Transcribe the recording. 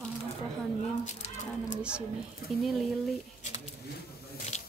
Pohon mint tanam di sini. Ini lili.